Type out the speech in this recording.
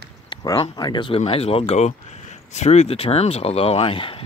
Well, I guess we might as well go through the terms, although I